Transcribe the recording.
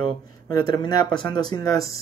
me lo terminaba pasando sin las